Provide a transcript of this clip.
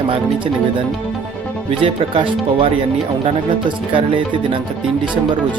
मागणीचे निवेदन विजय प्रकाश पवार यांनी औंढा नागनाथ तहसील कार्यालय येथे दिनांक 3 डिसेंबर रोजी.